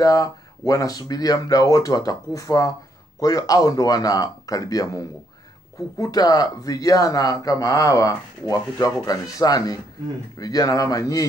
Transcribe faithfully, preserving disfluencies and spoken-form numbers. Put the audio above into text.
Wanasubiria muda wote watakufa. Kwa hiyo hao ndo wanakaribia Mungu. Kukuta vijana kama hawa wakuta wako kanisani, Mm. vijana kama nyinyi.